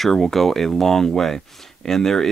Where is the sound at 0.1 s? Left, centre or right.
Centre.